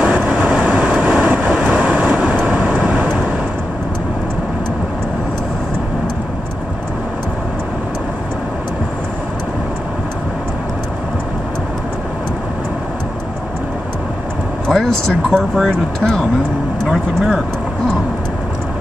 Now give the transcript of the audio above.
Highest incorporated town in North America, huh?